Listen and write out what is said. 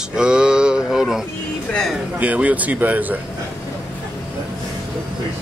Hold on. Yeah, we have tea bags at.